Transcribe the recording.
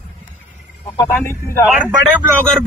और पता नहीं क्यों जा रहे हैं। और बड़े ब्लॉगर।